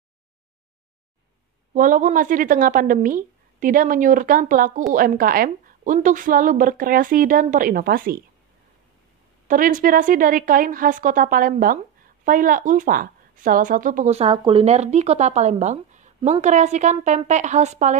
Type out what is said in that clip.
Walaupun masih di tengah pandemi, tidak menyurutkan pelaku UMKM untuk selalu berkreasi dan berinovasi. Terinspirasi dari kain khas Kota Palembang, Faila Ulfa, salah satu pengusaha kuliner di Kota Palembang, mengkreasikan pempek khas Palembang.